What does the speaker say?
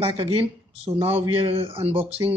Back again. So now we are unboxing.